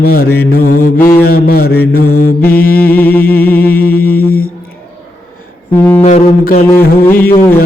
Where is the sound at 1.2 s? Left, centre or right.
Left.